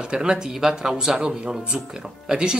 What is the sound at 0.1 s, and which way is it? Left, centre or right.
Speech, centre.